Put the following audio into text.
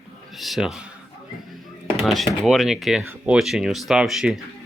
Все. Наші дворники очень уставші.